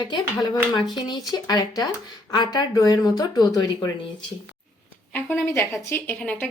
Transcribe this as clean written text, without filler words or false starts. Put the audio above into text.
ভালোভাবে মাখিয়ে নিয়েছি আর একটা আটার ডোয়ের মতো ডো তৈরি করে নিয়েছি। এখন আমি দেখাচ্ছি এখানে একটা